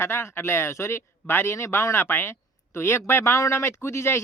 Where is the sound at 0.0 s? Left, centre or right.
Left.